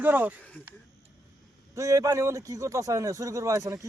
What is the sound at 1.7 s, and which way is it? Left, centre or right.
Speech, right.